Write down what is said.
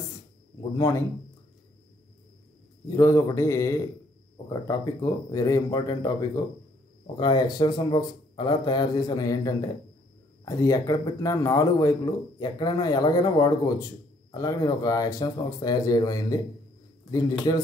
Good morning. ఈరోజు ఒక topic, very important topic. ఒక ఎక్స్టెన్షన్ బాక్స్ అలా తయారు చేశాను. ఏంటంటే అది ఎక్కడ పెట్టినా నాలుగు వైపులు ఎక్కడైనా ఎలాగైనా వాడుకోవచ్చు. అలాగే నేను ఒక ఎక్స్టెన్షన్ బాక్స్ తయారు చేయడం అయింది. దీని డీటెయిల్స్.